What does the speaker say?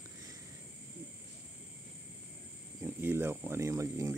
Yung ilaw kung ano yung magiging